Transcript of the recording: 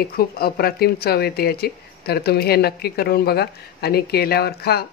खूप अप्रतिम चव येते याची. तर तुम्ही हे नक्की करून बघा आणि केल्यावर खा.